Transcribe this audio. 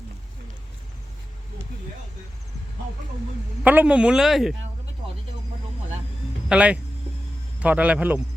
พัดลมมาหมุนเลย เอาแล้วไม่ถอดนี่จะลงพัดลมหมดละ อะไร ถอดอะไรพัดลม